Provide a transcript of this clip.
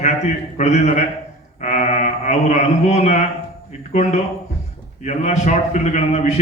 ಖ್ಯಾತಿ ಪಡೆದಿದ್ದಾರೆ. ಅವರ ಅನುಭವನ ಇಟ್ಕೊಂಡು ಎಲ್ಲ ಶಾರ್ಟ್ ಫಿಲ್ಮ್ಗಳನ್ನ ವಿಶೇಷ.